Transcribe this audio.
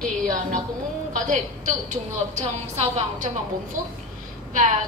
Thì nó cũng có thể tự trùng hợp trong vòng 4 phút. Và.